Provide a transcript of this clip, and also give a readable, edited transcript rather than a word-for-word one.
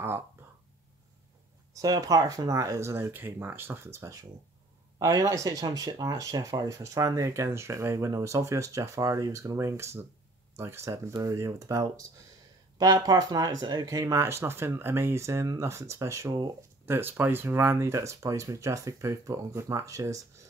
Up. So apart from that, it was an okay match, nothing special. United States Championship match, Jeff Hardy versus Randy. Again, straight away, winner was obvious. Jeff Hardy was going to win because, like I said earlier, with the belts. But apart from that, it was an okay match, nothing amazing, nothing special. Don't surprise me, Randy, don't surprise me, Jeff. They both put on good matches.